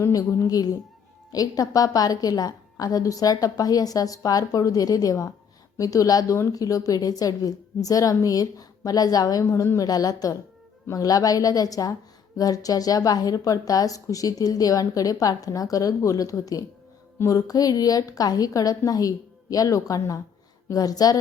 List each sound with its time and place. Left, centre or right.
0.0 s speech: left
0.4 s a woman's voice: left